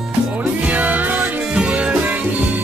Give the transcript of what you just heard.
Oniara.